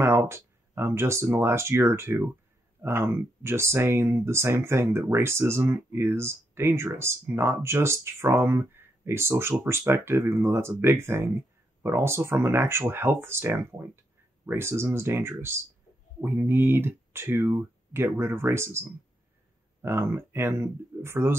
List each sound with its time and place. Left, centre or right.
0.3 s speech: right